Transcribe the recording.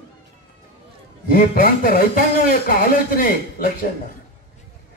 ఈ ప్రాంత రైతాంగం యొక్క ఆలోచనే లక్ష్యంగా.